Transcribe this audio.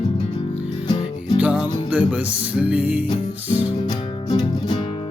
І там, де без сліз.